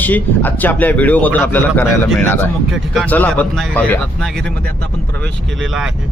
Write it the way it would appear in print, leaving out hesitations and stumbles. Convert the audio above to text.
आजच्या आपल्या व्हिडिओमधून आपल्याला करायला मिळणार आहे. मुख्य ठिकाण चला आपण रत्नागिरी. पाहूया. रत्नागिरीमध्ये आता आपण प्रवेश केलेला आहे.